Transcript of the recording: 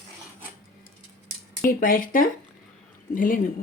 এই পায়েসটা ঢেলে নেব।